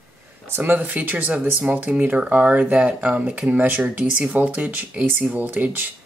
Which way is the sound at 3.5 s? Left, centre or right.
Right.